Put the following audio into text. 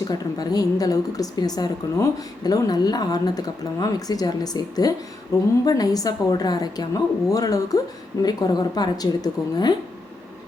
காட்டுறேன் பாருங்கள். இந்த அளவுக்கு கிறிஸ்பினஸாக இருக்கணும். இந்தளவு நல்லா ஆறுனதுக்கு அப்புறமா மிக்ஸி ஜாரில் சேர்த்து ரொம்ப நைஸாக பவுடரை அரைக்காமல் ஓரளவுக்கு இந்த மாதிரி கொரகொரப்பாக அரைச்சி எடுத்துக்கோங்க.